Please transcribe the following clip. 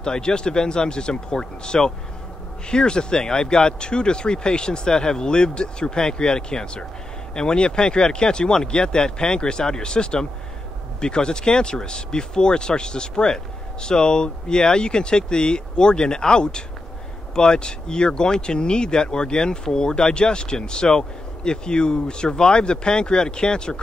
Digestive enzymes is important. So here's the thing. I've got 2 to 3 patients that have lived through pancreatic cancer. And when you have pancreatic cancer, you want to get that pancreas out of your system because it's cancerous before it starts to spread. So yeah, you can take the organ out, but you're going to need that organ for digestion. So if you survive the pancreatic cancer